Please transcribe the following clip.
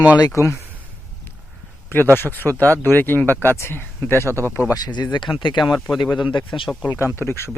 আলাইকুম প্রিয় দর্শক শ্রোতা, দূরে কিংবা কাছে, দেশ অথবা প্রবাসে যে যেখান থেকে আমার প্রতিবেদন দেখছেন সকলকে আন্তরিক শুভেচ্ছা।